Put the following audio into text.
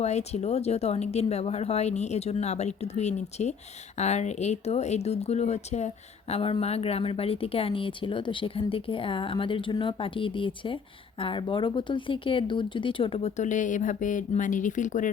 ধোয়াই ছিল, যেহেতু অনেক দিন ব্যবহার হয়নি এজন্য আবার একটু ধুয়ে নিচ্ছি। আর এই তো এই দুধগুলো হচ্ছে আমার মা গ্রামের বাড়ি থেকে আনিয়েছিল, তো সেখান থেকে আমাদের জন্য পাঠিয়ে দিয়েছে। আর বড় বোতল থেকে দুধ যদি ছোট বোতলে এভাবে মানে রিফিল করে।